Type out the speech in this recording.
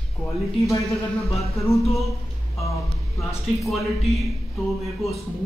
Quality wise अगर मैं बात करूँ तो प्लास्टिक क्वालिटी तो मेरे को स्मूथ।